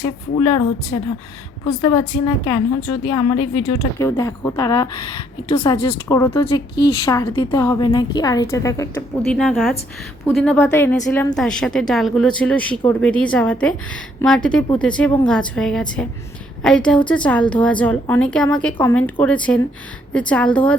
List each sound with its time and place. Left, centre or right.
0.0 s a woman's voice: centre